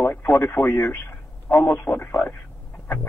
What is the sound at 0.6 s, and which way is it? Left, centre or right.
Speech, left.